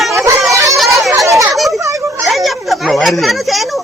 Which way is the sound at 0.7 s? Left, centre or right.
Centre.